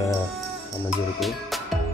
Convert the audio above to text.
அமைஞ்சிருக்கு.